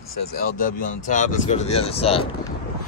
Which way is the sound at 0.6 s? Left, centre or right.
Left.